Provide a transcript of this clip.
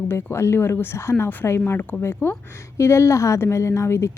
ಅಲ್ಲಿವರೆಗೂ ಸಹ ನಾವು ಫ್ರೈ ಮಾಡ್ಕೋಬೇಕು. ಇದೆಲ್ಲ ಆದಮೇಲೆ ನಾವು ಇದಕ್ಕೆ.